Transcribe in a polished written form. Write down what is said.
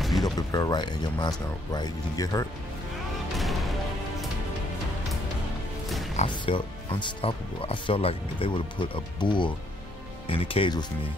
If you don't prepare right and your mind's not right, you can get hurt. I felt unstoppable. I felt like if they would have put a bull in the cage with me,